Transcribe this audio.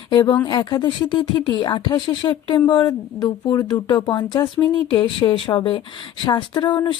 এবং একাদশী তিথিটি 28শে সেপ্টেম্বর দুপুর 2টো 50 মিনিটে শেষ হবে। শাস্ত্র।